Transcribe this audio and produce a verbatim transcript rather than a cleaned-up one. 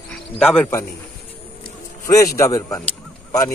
ডাবের পানি, ফ্রেশ ডাবের পানি। পানি।